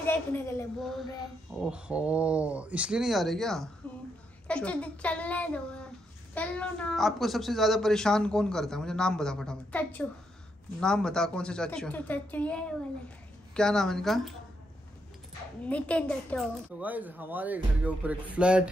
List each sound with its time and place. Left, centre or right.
0.0 s a woman's voice: centre
15.6 s a child's voice: centre